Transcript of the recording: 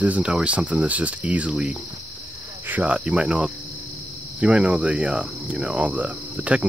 It isn't always something that's just easily shot. You might know the you know, all the technical.